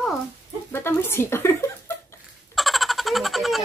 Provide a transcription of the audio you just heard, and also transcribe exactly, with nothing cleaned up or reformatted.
Ba't amoy C R?